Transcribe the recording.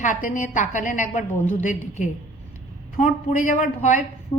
হাতে নিয়ে তাকালেন একবার বন্ধুদের দিকে। ঠোঁট পুড়ে যাওয়ার ভয়।